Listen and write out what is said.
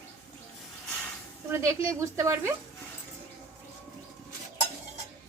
তোমরা দেখলেই বুঝতে পারবে।